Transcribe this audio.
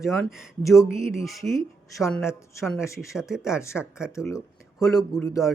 জন যোগী, ঋষি, সন্ন্যাসীর সাথে তার সাক্ষাৎ হলো গুরু।